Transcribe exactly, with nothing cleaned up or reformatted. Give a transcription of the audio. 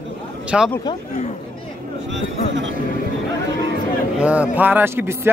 Чанд пул кард? Парашки бисту.